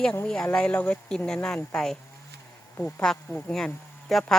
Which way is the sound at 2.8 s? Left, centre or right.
Left.